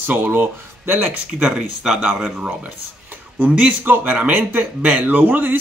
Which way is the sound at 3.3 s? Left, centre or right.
Right.